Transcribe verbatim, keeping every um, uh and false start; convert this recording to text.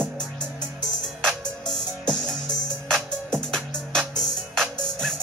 (no speech)